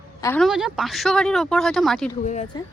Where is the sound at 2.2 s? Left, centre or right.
Left.